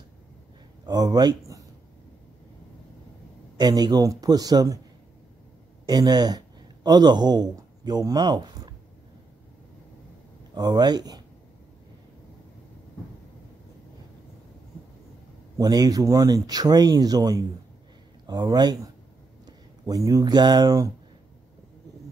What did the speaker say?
All right? And they gonna put some in the other hole, your mouth. All right? When they running trains on you. All right? When you got them.